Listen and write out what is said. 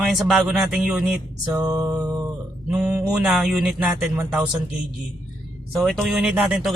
Ngayon sa bago nating unit. So, nung una unit natin 1,000 kg. So, itong unit natin to.